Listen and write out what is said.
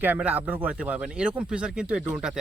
Camera up down করতে পারবেন। এরকম ফিচার কিন্তু এই ড্রোনটাতে।